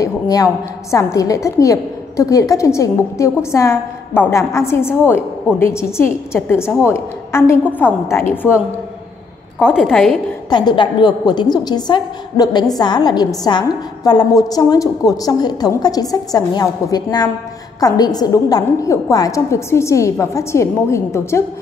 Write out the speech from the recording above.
Hộ nghèo, giảm tỷ lệ thất nghiệp, thực hiện các chương trình mục tiêu quốc gia, bảo đảm an sinh xã hội, ổn định chính trị, trật tự xã hội, an ninh quốc phòng tại địa phương. Có thể thấy, thành tựu đạt được của tín dụng chính sách được đánh giá là điểm sáng và là một trong những trụ cột trong hệ thống các chính sách giảm nghèo của Việt Nam, khẳng định sự đúng đắn, hiệu quả trong việc duy trì và phát triển mô hình tổ chức.